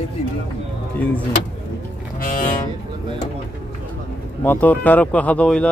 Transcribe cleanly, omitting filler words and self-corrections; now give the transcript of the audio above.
Benzin. Motor, korobka, ходовой.